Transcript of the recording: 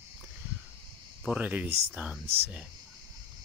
Porre le distanze.